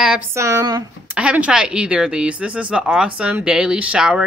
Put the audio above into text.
I have some, I haven't tried either of these. This is the Ahhsome Daily Shower